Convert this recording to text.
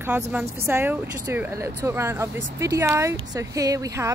Cars and vans for sale. Just do a little talk round of this video. So here we have